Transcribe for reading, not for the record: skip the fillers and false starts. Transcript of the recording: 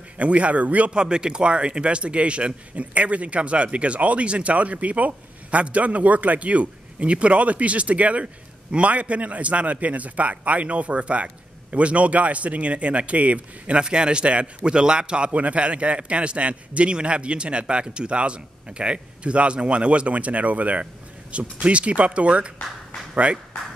And we have a real public inquiry investigation, and everything comes out because all these intelligent people have done the work like you. And you put all the pieces together. My opinion, it's not an opinion, it's a fact. I know for a fact. There was no guy sitting in a cave in Afghanistan with a laptop when Afghanistan didn't even have the internet back in 2000, okay? 2001, there was no internet over there. So please keep up the work, right?